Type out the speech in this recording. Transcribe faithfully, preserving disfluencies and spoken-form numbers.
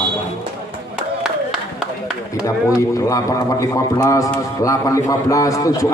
Pindah poin delapan delapan lima belas, delapan lima belas, tujuh.